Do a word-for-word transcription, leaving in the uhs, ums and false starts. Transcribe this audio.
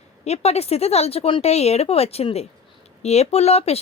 ఇప్పటి స్థితి తలుచుకుంటే ఏడుపు వచ్చింది. ఏపులో పిశ.